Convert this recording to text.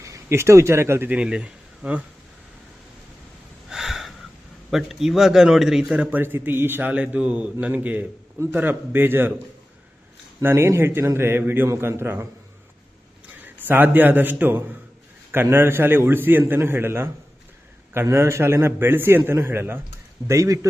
ಎಷ್ಟೋ ವಿಚಾರ ಕಲ್ತಿದ್ದೀನಿ ಇಲ್ಲಿ. ಬಟ್ ಇವಾಗ ನೋಡಿದರೆ ಈ ಥರ ಪರಿಸ್ಥಿತಿ ಈ ಶಾಲೆದು ನನಗೆ ಒಂಥರ ಬೇಜಾರು. ನಾನೇನು ಹೇಳ್ತೀನಂದರೆ, ವಿಡಿಯೋ ಮುಖಾಂತರ ಸಾಧ್ಯ ಆದಷ್ಟು ಕನ್ನಡ ಶಾಲೆ ಉಳಿಸಿ ಅಂತಲೂ ಹೇಳಲ್ಲ, ಕನ್ನಡ ಶಾಲೆನ ಬೆಳೆಸಿ ಅಂತಲೂ ಹೇಳಲ್ಲ. ದಯವಿಟ್ಟು.